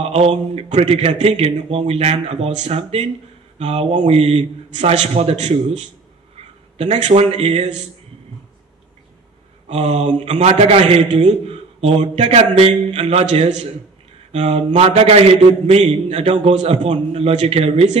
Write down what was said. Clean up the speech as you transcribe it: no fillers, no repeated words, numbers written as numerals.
Own critical thinking when we learn about something, when we search for the truth. The next one is Mahatarka Hetu, or Tarka mean logic. Mahatarka Hetu mean don't goes upon logical reason.